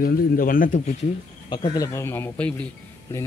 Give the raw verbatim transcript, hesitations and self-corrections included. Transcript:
இது வந்து இந்த வண்ணத்து பூச்சி பக்கத்தில் போகிறோம், நம்ம போய் இப்படி இப்படி.